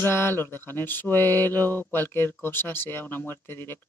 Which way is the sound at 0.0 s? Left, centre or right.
Left.